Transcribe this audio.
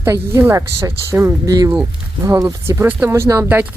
Та її легше, ніж білу в голубці. Просто можна обдати.